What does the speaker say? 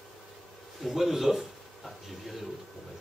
On voit nos offres. Ah, j'ai viré l'autre. Bon, bah,